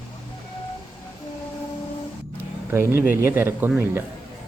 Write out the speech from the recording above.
ട്രെയിനിൽ വലിയ തിരക്കൊന്നുമില്ല.